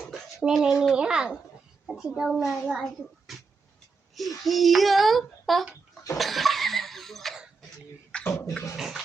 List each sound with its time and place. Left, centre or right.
0.1 s a child's voice: centre
6.1 s cough: centre
8.3 s beatboxing: left
8.7 s bathtub: centre